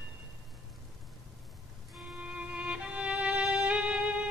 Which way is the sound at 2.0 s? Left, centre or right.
Centre.